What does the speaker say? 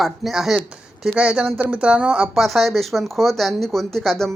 पाटणे आहेत. ठीक आहे. याच्यानंतर मित्रांनो, अप्पासाहेब यशवंत खोत यांनी कोणती कादंबरी?